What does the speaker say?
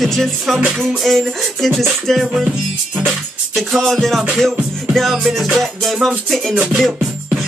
Just come through and get to staring. The car that I built, now I'm in this rap game, I'm fitting the milk.